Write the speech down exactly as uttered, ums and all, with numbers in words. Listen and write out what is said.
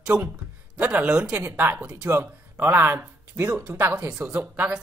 Chung rất là lớn trên hiện tại của thị trường. Đó là ví dụ chúng ta có thể sử dụng các cái.